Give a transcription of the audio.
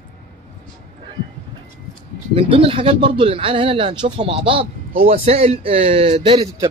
من ضمن الحاجات برضو اللي معانا هنا اللي هنشوفها مع بعض هو سائل دايرة التبريد.